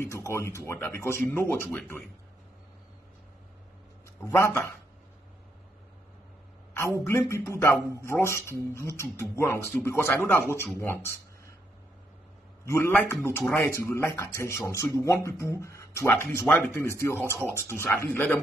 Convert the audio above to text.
To call you to order because you know what you were doing. Rather, I will blame people that will rush to YouTube to go and steal because I know that's what you want. You like notoriety, you like attention, so you want people to at least, while the thing is still hot, hot, to at least let them.